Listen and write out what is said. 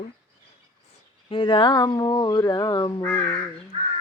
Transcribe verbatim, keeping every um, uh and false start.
Ram Ram.